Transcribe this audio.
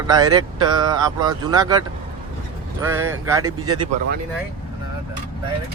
Direct આપણો જુનાગઢ. ગાડી બીજેથી ભરવાની નહીં અને ડાયરેક્ટ.